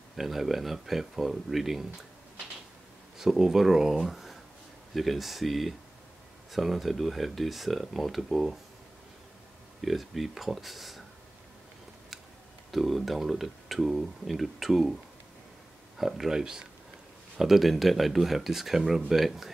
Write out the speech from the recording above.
And I have another pair for reading. So overall, you can see, sometimes I do have this multiple USB ports to download the two into two hard drives. Other than that, I do have this camera bag.